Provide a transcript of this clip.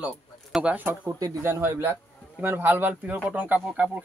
লওক, এনেকুৱা শ্বৰ্ট কুৰ্তিৰ ডিজাইন হয় এইবিলাক। কিমান ভাল ভাল পিয়ৰ কটন কাপোৰ।